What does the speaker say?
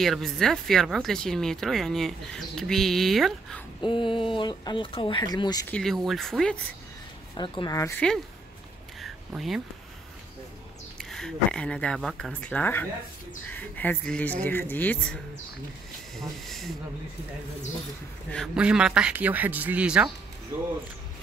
بزاف، فيه 34 متر يعني كبير. ولقى واحد المشكل اللي هو ال fuite، راكم عارفين. المهم أنا دابا كنصلح هاد الزليج اللي خديت. المهم راه طاحت ليا واحد الجليجه.